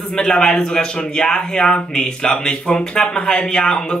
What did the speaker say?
Es ist mittlerweile sogar schon ein Jahr her. Nee, ich glaube nicht. Vor einem knappen halben Jahr ungefähr.